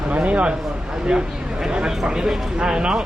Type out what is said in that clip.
มานี่ก่อน เดี๋ยว ฝั่งนี้ด้วย น้อง